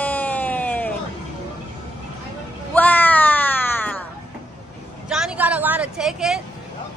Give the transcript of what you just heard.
Wow. Johnny got a lot of tickets.